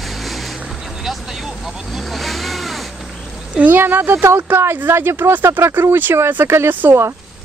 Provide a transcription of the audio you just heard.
Не, ну я стою, а вот тут Не, надо толкать, сзади просто прокручивается колесо.